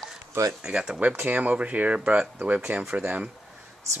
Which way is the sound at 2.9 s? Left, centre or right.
Right.